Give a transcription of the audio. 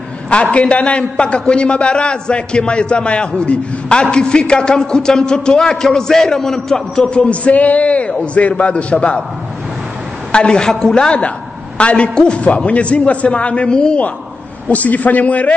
Akaenda naye mpaka kwenye mabaraza ya Mayahudi. Akifika akamkuta mtoto wake Uzair, amwona mtoto mzee Uzair bado shababu, hakulala, alikufa. Mwenyezi Mungu asema amemuua. Usijifanye mwere.